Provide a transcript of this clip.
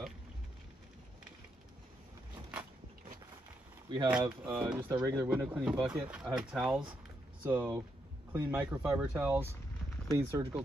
We have just our regular window cleaning bucket. I have towels, so clean microfiber towels, clean surgical.